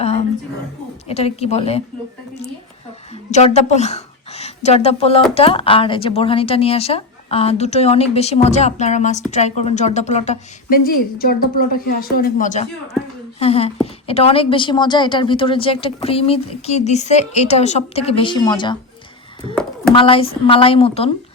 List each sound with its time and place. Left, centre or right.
0.0 s a sound: centre
1.0 s speech: centre
3.3 s a woman's voice: centre
19.9 s speech: centre